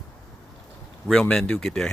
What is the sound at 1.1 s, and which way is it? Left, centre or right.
Speech, centre.